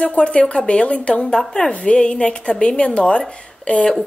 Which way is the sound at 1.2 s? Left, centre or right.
Centre.